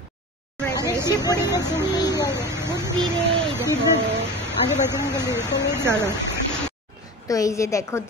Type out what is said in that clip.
আমরা এসে পড়ে গেছি মন্দিরে। চলো। তো এই যে দেখো।